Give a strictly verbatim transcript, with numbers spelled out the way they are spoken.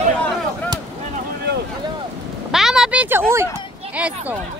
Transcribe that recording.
Vamos, bicho. Uy, eso.